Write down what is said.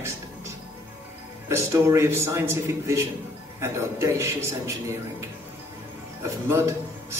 Accident. A story of scientific vision and audacious engineering, of mud,